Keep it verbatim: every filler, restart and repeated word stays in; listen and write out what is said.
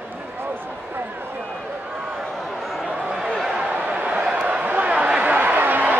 Wow, that got.